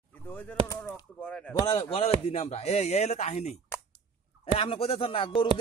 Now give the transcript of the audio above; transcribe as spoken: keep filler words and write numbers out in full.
কিন্তু ওই জন্য রক্ত বড়ায় না, বড়ার দিন আমরা এই এই হলো কাহিনী। এই আপনি কইতেছেন না গরু।